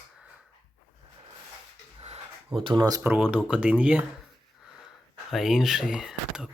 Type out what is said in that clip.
От у нас проводок один є, а інший так.